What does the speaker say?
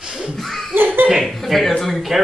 Okay,